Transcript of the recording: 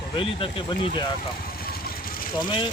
તો વહેલી તકે બની જાય આ કામ. તો અમે.